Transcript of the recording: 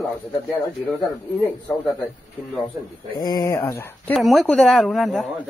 आउँछ त बिहान अलिक ढिलो हुन्छ, यिनै सौदा त किन्नु आउँछ नि भित्रै। ए हजुर, त्यो मै कुदेर आएर होला नि त।